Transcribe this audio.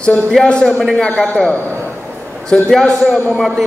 Sentiasa mendengar kata, sentiasa mematuhi.